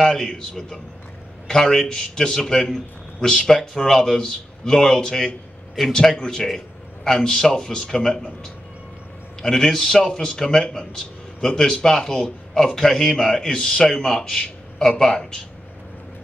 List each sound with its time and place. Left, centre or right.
0.0 s a man's voice: centre
4.2 s a man's voice: centre
9.4 s a man's voice: centre